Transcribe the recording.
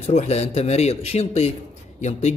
تروح له انت مريض، شو ينطيك؟ ينطيك.